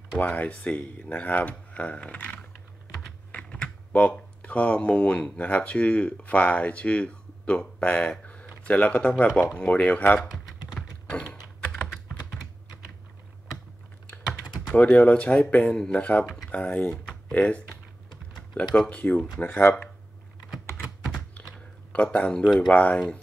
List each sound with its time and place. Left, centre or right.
0.2 s speech: left
3.3 s typing: left
4.4 s speech: left
8.2 s a sound: left
8.6 s speech: left
10.1 s typing: centre
11.6 s computer keyboard: left
14.8 s speech: left
19.4 s speech: left
21.4 s computer keyboard: left
22.7 s speech: left